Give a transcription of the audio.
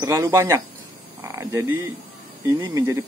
Terlalu banyak. Nah, jadi ini menjadi